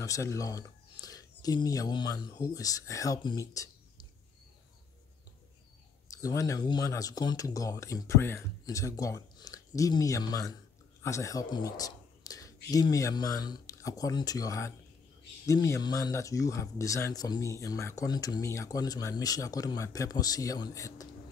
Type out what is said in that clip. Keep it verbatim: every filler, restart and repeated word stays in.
I've said, Lord, give me a woman who is a helpmeet. When a woman has gone to God in prayer and said, God, give me a man as a helpmeet. Give me a man according to your heart. Give me a man that you have designed for me and my according to me, according to my mission, according to my purpose here on earth.